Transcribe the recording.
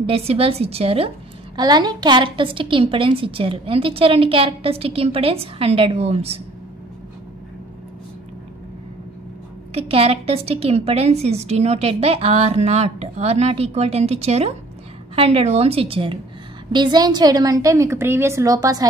Decibels ఇచ్చారు. అలానే characteristic impedance ఇచ్చారు. ఎంత ఇచ్చారండి characteristic impedance? 100 ohms. Characteristic impedance is denoted by R naught. R naught equal ఎంత ఇచ్చారు? 100 ఓమ్స్ ఇచ్చారు. డిజైన్ చేయడం అంటే మీకు ప్రీవియస్ లో పాస్, హై